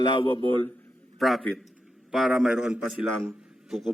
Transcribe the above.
Allowable profit para mayroon pa silang.